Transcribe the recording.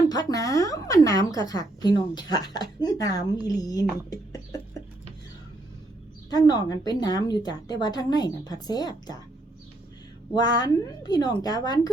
ผักหนามมันหนามคักๆ พี่น้องจ๋า หนามอีหลีนี่ ทางนอกนั่นเป็นหนามอยู่จ้ะ แต่ว่าทางในนั่นผัดแซ่บจ้ะ หวานพี่น้องจ๋า หวาน